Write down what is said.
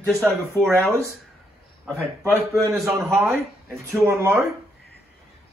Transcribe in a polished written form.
Just over 4 hours. I've had both burners on high and two on low.